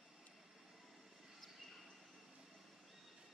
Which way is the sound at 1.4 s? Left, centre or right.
Centre.